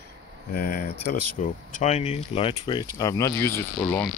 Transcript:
telescope. Tiny, lightweight. I've not used it for a long